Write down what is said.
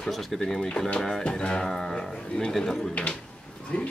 Cosas que tenía muy clara era no intentar juzgar.